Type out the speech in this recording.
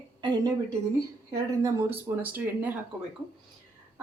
ಎಣ್ಣೆ ಬಿಟ್ಟಿದ್ದೀನಿ. 2ರಿಂದ 3 ಸ್ಪೂನಷ್ಟು ಎಣ್ಣೆ ಹಾಕ್ಕೋಬೇಕು.